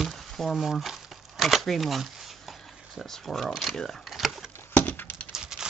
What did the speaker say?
Four more, or three more. So that's four altogether.